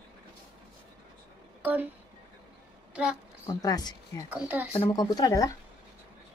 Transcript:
Kontras. Ya. Kontras. Penemu komputer adalah?